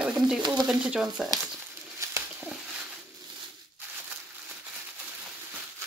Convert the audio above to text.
We're going to do all the vintage ones first. Okay.